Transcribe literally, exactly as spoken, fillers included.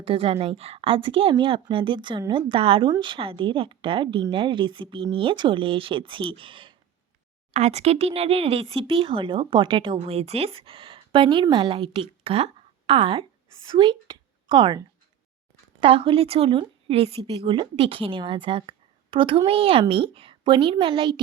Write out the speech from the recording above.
জানাই। আজকে আমি আপনাদের জন্য দারুণ স্বাদের একটা ডিনার রেসিপি নিয়ে চলে এসেছি। আজকের ডিনারের রেসিপি হলো পটেটো ওয়েজেস, পনির মালাই টিক্কা আর সুইট কর্ন। তাহলে চলুন রেসিপিগুলো দেখে নেওয়া যাক। প্রথমেই আমি পনির মালাই।